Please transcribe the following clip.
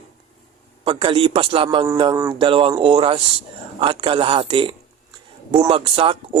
Pagkalipas lamang ng 2 oras at kalahati, bumagsak.